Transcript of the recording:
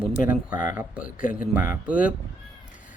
มุนไปทางขวาครับ เปิดเครื่องขึ้นมาปุ๊บ